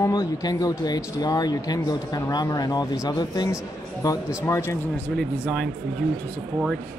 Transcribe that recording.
Normal, you can go to HDR, you can go to panorama and all these other things, but the SmartEngine is really designed for you to support.